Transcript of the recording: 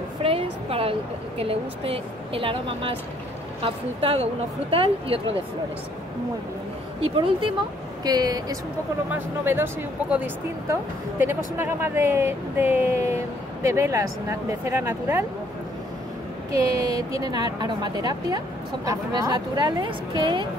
Fresh, para el que le guste el aroma más afrutado, uno frutal y otro de flores. Muy bien. Y por último, que es un poco lo más novedoso y un poco distinto, tenemos una gama de velas de cera natural que tienen aromaterapia, son perfumes naturales que